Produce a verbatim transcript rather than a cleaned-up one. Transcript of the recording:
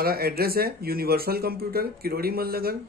हमारा एड्रेस है universal computer, Kirorimal नगर।